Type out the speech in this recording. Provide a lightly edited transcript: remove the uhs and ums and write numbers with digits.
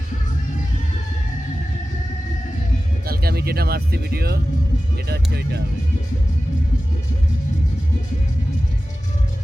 কালকে আমি যেটা মারছি ভিডিও, এটা হচ্ছে ওইটা হবে।